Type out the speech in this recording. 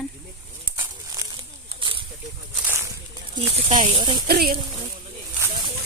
Dito tayo. Aray, aray, aray, aray.